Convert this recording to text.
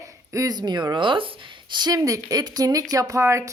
Üzmüyoruz. Şimdi etkinlik yaparken.